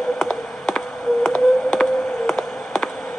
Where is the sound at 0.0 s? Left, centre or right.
Centre.